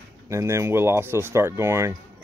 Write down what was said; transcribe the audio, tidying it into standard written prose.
And then we'll also start going